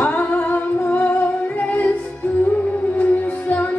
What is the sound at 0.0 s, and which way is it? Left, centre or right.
Humming, left.